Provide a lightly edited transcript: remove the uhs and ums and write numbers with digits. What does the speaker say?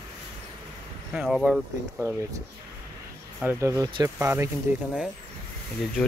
হ্যাঁ, overall print করা রয়েছে। আর এটা রয়েছে পাড়ে কিন্তু এখানে এই যে।